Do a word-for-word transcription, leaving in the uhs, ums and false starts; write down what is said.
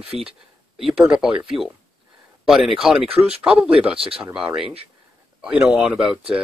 Feet, you burned up all your fuel. But in economy cruise, probably about six hundred mile range, you know, on about uh,